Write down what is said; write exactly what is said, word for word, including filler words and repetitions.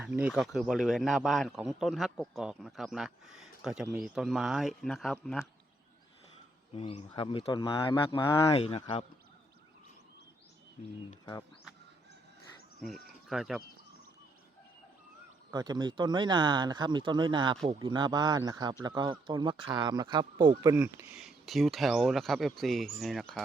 นี่ก็คือบริเวณหน้าบ้านของต้นฮักกกอกนะครับนะ ก็จะมีต้นไม้นะครับนะ นี่ครับมีต้นไม้มากมายนะครับ อืมครับ นี่ก็จะ ก็จะมีต้นน้อยนานะครับ มีต้นน้อยนาปลูกอยู่หน้าบ้านนะครับ แล้วก็ต้นมะขามนะครับ ปลูกเป็น ทิวแถวนะครับ เอฟ ซี นี่นะครับ